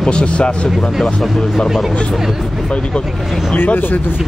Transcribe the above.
Possessasse durante l'assalto del Barbarossa. Un paio di cose.